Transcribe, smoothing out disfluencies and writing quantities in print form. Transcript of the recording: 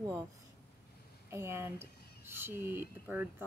Wolf, and the bird